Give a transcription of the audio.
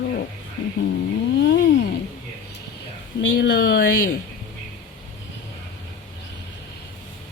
ลูกอื้อหือ นี่เลย